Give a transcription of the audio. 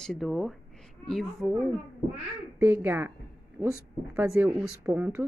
Bastidor e vou fazer os pontos.